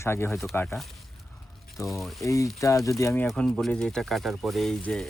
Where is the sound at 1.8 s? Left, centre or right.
Centre.